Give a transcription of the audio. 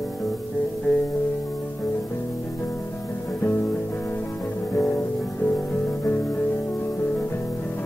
(no speech)